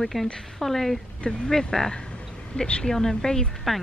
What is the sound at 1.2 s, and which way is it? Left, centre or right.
Speech, centre.